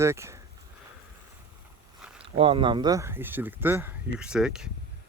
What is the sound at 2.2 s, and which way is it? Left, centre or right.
Speech, centre.